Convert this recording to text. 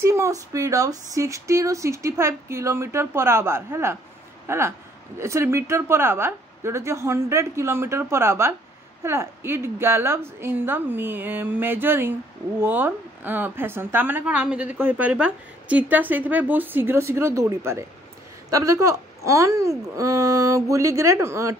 Maximum speed of 60ରୁ 65 kilometer per hour ହେଲା, ସରି, metre per hour, ଯେଉଁଟା କି 100 kilometer per hour ହେଲା। It gallops in the measuring worm fashion. ତାମାନେ କ'ଣ? ଆମେ ଯଦି କହିପାରିବା, ଚିତା ସେଇଥିପାଇଁ ବହୁତ ଶୀଘ୍ର ଶୀଘ୍ର ଦୌଡ଼ିପାରେ। ତାପରେ ଦେଖ, ଅନଗୁଲିଗ୍ରେଡ୍।